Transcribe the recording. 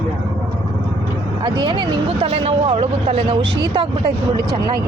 ಅದೇನೇ ನಿಂಗೂ ತಲೆನೋವು, ಅವಳಿಗೂ ತಲೆನೋವು, ಶೀತ ಆಗ್ಬಿಟ್ಟೈತೆ ನೋಡಿ ಚೆನ್ನಾಗಿ.